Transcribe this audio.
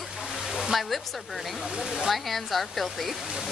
My lips are burning. My hands are filthy.